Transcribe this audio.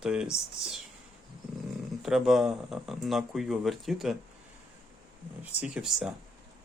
Тобто треба на кую вертіти всіх і вся.